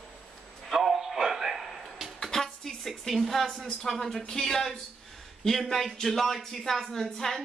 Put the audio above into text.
Doors closing. Capacity 16 persons, 1200 kilos. Year made July 2010.